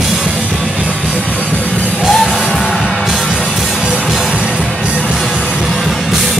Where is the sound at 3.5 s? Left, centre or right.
Centre.